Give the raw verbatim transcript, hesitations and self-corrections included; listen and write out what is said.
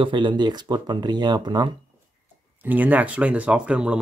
File வந்து export பண்ணுறீங்க அப்படின்னா நீங்கள் வந்து ஆக்சுவலாக இந்த சாஃப்ட்வேர் மூலமாக.